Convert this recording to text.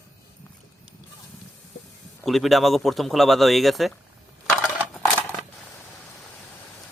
কুলি পিঠা আমাকে প্রথম খোলা বাজা হয়ে গেছে।